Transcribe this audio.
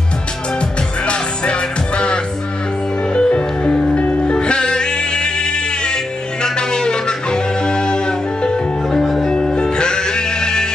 Selassie I the first. Hey, no, no, no, no. Hey.